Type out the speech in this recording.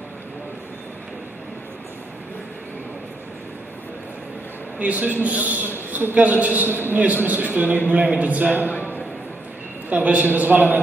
И всъщност се оказа, че ние сме също едни големи деца. Това беше разваляне.